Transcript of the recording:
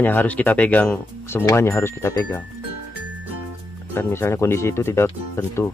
Harus kita pegang, semuanya harus kita pegang. Kan misalnya kondisi itu tidak tentu.